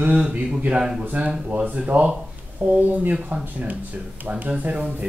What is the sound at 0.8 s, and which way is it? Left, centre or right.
Speech, centre.